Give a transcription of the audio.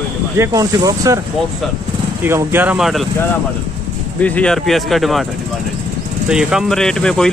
ये कौन सी boxer? Boxer. ठीक है, 11 मॉडल। 11 मॉडल। 20,000 रुपया इसका डिमांड। तो ये कम रेट में कोई।